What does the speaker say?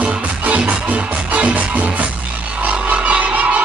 (no speech)